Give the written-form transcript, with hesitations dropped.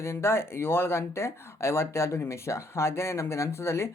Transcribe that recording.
7 ಗಂಟೆ 52 ನಿಮಿಷ. ಹಾಗೆಯೇ ನಮಗೆ ನಂತರದಲ್ಲಿ.